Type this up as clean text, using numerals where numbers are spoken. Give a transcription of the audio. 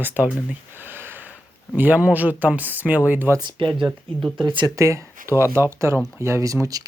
Заставлений. Я можу там сміло і 25 взяти, і до 30, то адаптером я візьму тільки.